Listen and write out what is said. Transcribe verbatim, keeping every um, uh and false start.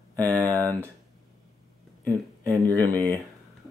And, and, and you're gonna be